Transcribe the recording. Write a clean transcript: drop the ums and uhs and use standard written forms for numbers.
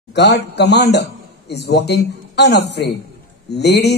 Guard Commander is walking unafraid. Ladies.